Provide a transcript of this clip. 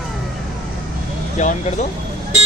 क्या ऑन कर दो?